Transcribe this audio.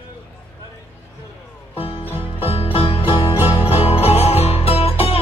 (no speech)